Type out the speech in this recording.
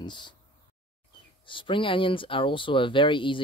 Spring onions are also a very easy